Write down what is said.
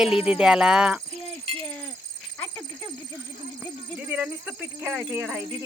दिद्याला. दीदीला नुसतं पीठ खेळायचं येड आहे दीदी.